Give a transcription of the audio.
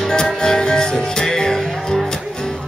I used to care.